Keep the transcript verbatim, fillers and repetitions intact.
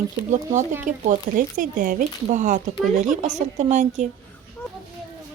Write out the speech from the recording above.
Блокнотики по тридцять дев'ять, багато кольорів в асортименті.